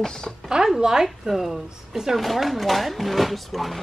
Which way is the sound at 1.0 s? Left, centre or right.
Centre.